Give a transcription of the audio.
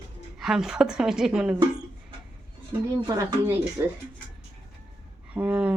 আমি প্রথমে এটাই মনে করছি। ডিম পাড়া কিনে গেছে। হ্যাঁ।